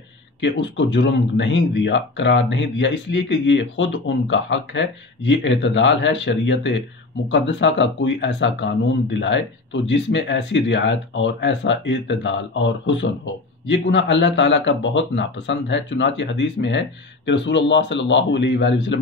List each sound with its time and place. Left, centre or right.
0.4 s speech: left